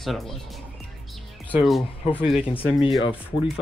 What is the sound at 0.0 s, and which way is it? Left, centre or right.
Speech, centre.